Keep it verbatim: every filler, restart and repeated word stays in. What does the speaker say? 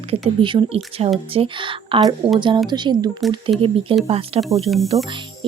খেতে ভীষণ ইচ্ছা হচ্ছে। আর ও জানো তো সেই দুপুর থেকে বিকেল পাঁচটা পর্যন্ত।